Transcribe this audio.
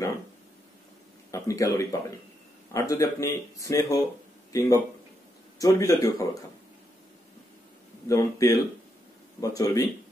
গ্রাম আপনি ক্যালোরি পাবেন। আর যদি আপনি স্নেহ কিংবা চর্বি জাতীয় খাবার খান, যেমন তেল বা চর্বি,